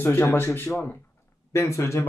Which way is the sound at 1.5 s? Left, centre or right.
Left.